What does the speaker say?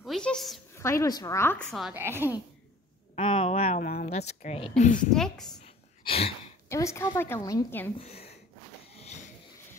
We just played with rocks all day. Oh, wow, Mom, that's great. Sticks. It was called like a Lincoln.